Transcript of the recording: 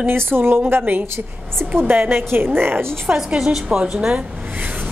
Nisso longamente. Se puder, né, que, né, a gente faz o que a gente pode, né?